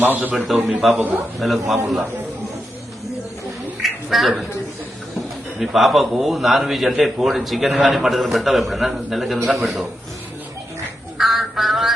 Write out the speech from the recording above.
మాంసం పెడతావు మీ పాపకు నెలకు మామూలుగా? మీ పాపకు నాన్ వెజ్ అంటే కోడి, చికెన్ కానీ మటన్ పెడతావు ఎప్పుడైనా? నెలకి ఎన్నిసార్లు పెడతావు?